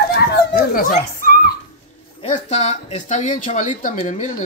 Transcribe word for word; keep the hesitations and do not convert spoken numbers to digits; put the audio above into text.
Ven, raza. Esta está bien, chavalita. Miren, miren.